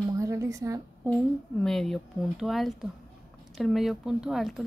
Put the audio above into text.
Vamos a realizar un medio punto alto. El medio punto alto.